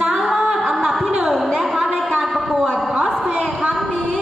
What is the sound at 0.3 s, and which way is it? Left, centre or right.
Music, centre.